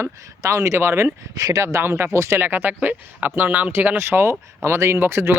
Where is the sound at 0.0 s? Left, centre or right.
Right.